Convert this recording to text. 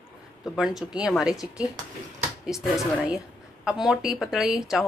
तो बन चुकी है हमारी चिक्की, इस तरह से बनाई है। अब मोटी पतली चाहो।